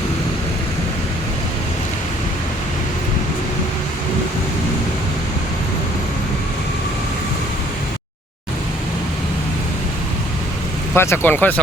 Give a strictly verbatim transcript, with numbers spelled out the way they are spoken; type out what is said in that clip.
พระสกลคนส